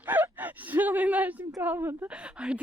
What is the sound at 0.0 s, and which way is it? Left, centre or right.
Gasp, right.